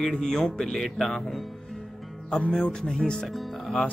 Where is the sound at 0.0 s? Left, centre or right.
Centre.